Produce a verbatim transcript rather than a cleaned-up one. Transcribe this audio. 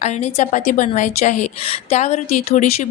अळणी चपाती बनवायची आहे. त्यावरती थोडीशी.